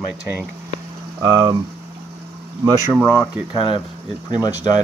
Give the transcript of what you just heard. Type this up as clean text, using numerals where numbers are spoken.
My tank. Mushroom rock, it pretty much died.